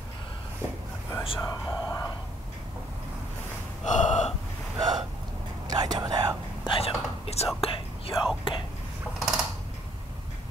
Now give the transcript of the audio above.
よいしょ、もう。大丈夫だよ。大丈夫。It's okay. You're okay.